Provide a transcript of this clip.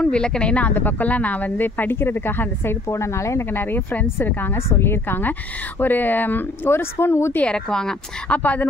விளக்கெண்ணெய், ஏன்னா அந்த பக்கம்லாம் நான் வந்து படிக்கிறதுக்காக அந்த சைடு போனனால எனக்கு நிறைய ஃப்ரெண்ட்ஸ் இருக்காங்க, சொல்லியிருக்காங்க. ஒரு ஸ்பூன் ஊற்றி இறக்குவாங்க. அப்போ அதன்